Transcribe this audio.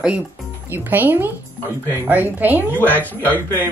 Are you paying me? Are you paying me? Are you paying me? You asked me, are you paying